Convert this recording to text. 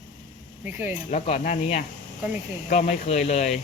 ไม่เคยครับ แล้วก่อนหน้านี้อ่ะ ก็ไม่เคยครับ ก็ไม่เคยเลย